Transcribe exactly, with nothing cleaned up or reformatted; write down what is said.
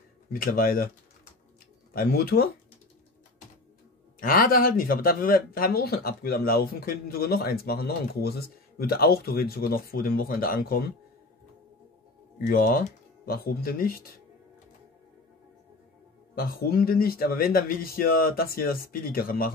Mittlerweile. Beim Motor? Ah, da halt nicht. Aber dafür haben wir auch schon Upgrade am Laufen. Könnten sogar noch eins machen, noch ein großes. Würde auch theoretisch sogar noch vor dem Wochenende ankommen. Ja, warum denn nicht? Warum denn nicht? Aber wenn, dann will ich hier das hier, das Billigere machen.